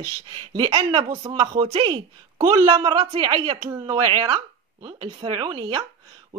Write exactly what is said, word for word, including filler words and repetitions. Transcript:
لأن بوصمة خوتي كل مرة تيعيط للنويعيره الفرعونية.